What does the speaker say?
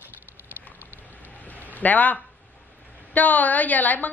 Đẹp không? Trời ơi, giờ lại mưng.